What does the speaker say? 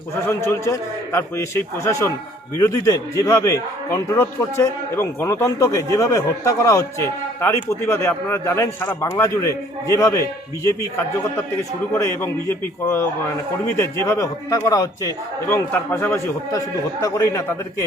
প্রশাসন চলছে, তারপরে সেই প্রশাসন বিরোধীদের যেভাবে কণ্ঠরোধ করছে এবং গণতন্ত্রকে যেভাবে হত্যা করা হচ্ছে, তারই প্রতিবাদে আপনারা জানেন সারা বাংলা জুড়ে যেভাবে বিজেপি কার্যকর্তার থেকে শুরু করে এবং বিজেপি মানে কর্মীদের যেভাবে হত্যা করা হচ্ছে এবং তার পাশাপাশি হত্যা শুধু হত্যা করেই না, তাদেরকে।